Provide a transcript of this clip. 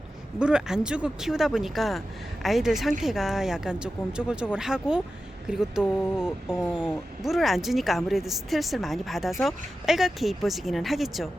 물을 안 주고 키우다 보니까 아이들 상태가 약간 조금 쪼글쪼글하고, 그리고 또 물을 안 주니까 아무래도 스트레스를 많이 받아서 빨갛게 이뻐지기는 하겠죠.